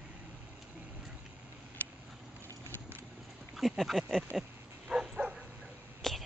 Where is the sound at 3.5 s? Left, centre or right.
Centre.